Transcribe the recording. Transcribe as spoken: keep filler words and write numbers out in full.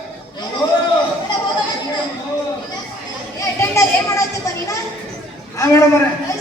ಏ ಅಟೆಂಡರ್, ಏನ್ ಮಾಡತ್ತೀಪ್ಪ ನೀನು? ಹಾ ಮೇಡಮ್ ಅವರೇ.